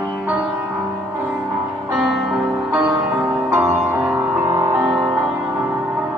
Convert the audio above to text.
(no speech)